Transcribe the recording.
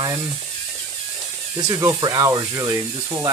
This would go for hours, really. This will